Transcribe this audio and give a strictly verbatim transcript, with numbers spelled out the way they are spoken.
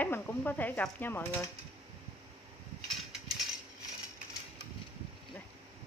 Mình cũng có thể gặp nha mọi người. Đây.